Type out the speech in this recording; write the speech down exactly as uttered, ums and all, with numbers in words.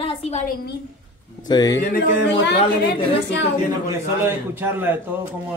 Así valen mil. Sí. Tiene que demostrarle el interés que usted tiene por Porque solo de escucharla de todo como.